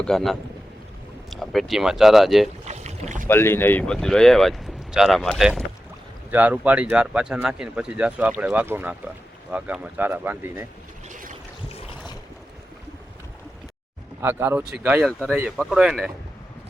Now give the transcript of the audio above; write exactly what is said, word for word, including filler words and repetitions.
વાઘાના આ પેટીમાં ચારા છે, પલ્લીને એ બધું લઈ આવ્યા ચારા માટે. જાર ઉપાડી, જાર પાછા નાખીને પછી જાશું આપણે વાઘો નાખવા, વાઘામાં ચારા બાંધીને. આ કારોચી ઘાયલ તરૈયે પકડો એને.